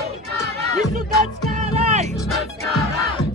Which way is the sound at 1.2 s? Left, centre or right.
Centre.